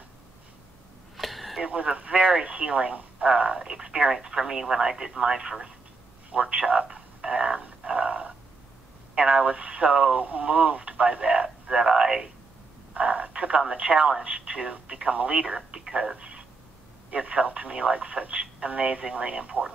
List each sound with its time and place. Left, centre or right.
1.1 s a sound: centre
1.6 s speech: right
6.3 s speech: right
11.7 s speech: centre
12.9 s telephone: right
13.6 s speech: right
17.1 s speech: right